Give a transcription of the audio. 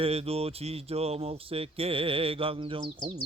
도 지저목색 개강정.